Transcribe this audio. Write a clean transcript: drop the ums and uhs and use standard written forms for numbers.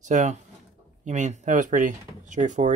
So, you mean, that was pretty straightforward.